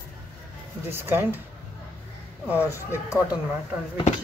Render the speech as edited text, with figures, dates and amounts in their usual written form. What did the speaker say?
This kind or like cotton mat, and which